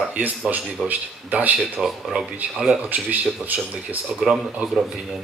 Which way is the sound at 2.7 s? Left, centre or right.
Right.